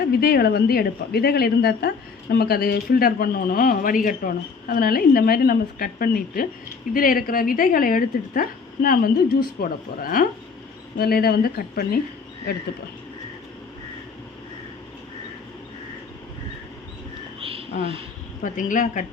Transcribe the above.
விதைகளை வந்து எடுப்போம். விதைகள் இருந்தால் தான் நமக்கு அது ஃபில்டர் பண்ணணும், வடிகட்டணும். அதனால் இந்த மாதிரி நம்ம கட் பண்ணிவிட்டு இதில் இருக்கிற விதைகளை எடுத்துகிட்டு தான் நான் வந்து ஜூஸ் போட போகிறேன். முதல்ல இதை வந்து கட் பண்ணி எடுத்துப்போம். பார்த்தீங்களா, கட்.